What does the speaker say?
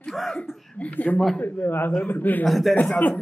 ግማሽ።